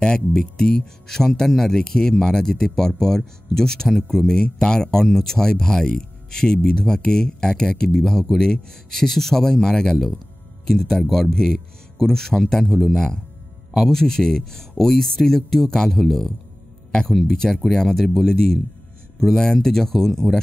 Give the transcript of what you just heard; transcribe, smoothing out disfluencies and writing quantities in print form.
এক ব্যক্তি সন্তান না রেখে মারা যেতে পরপর জ্যেষ্ঠানুক্রমে তার অন্য 6 ভাই সেই বিধবাকে একে একে বিবাহ করে শেষে সবাই মারা গেল, কিন্তু তার গর্ভে কোনো সন্তান হলো না। অবশেষে ওই স্ত্রীলোকটিও কাল হলো। এখন বিচার করে আমাদের বলে দিন, প্রলয়ান্তে যখন ওরা